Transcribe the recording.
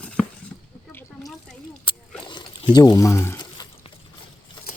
Yuj mas.